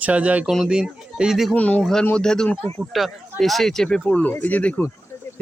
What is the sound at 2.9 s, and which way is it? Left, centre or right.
Speech, centre.